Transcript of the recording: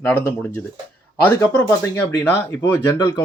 நடந்து முடிஞ்சுது. அதுக்கப்புறம் பார்த்தீங்க அப்படின்னா இப்போது ஜென்ரல்.